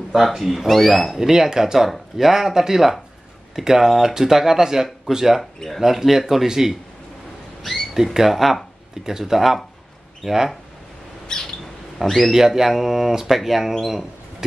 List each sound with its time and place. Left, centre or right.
0.1 s speech: centre
1.1 s speech: centre
5.4 s speech: centre
5.8 s speech: centre
7.9 s speech: centre
11.3 s a sound: centre
12.3 s speech: centre